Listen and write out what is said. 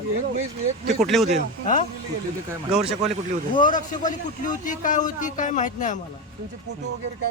ते कुठले होते? हा. गौरक्षकवाले कुठले होते? गोरक्षकवाली कुठली होती, काय होती, काय माहित नाही आम्हाला. फोटो वगैरे काय?